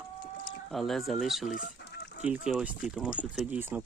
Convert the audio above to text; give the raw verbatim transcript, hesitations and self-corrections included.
Але залишились тільки ось ті, тому що це дійсно.